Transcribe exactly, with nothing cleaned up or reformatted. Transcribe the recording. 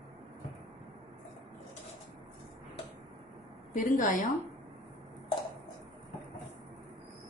பெருங்காயம்.